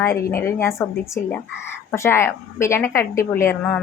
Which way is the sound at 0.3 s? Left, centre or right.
Centre.